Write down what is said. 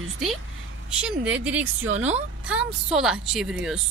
Değil. Şimdi direksiyonu tam sola çeviriyorsun.